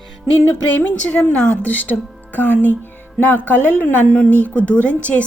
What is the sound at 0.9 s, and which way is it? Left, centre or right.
Speech, left.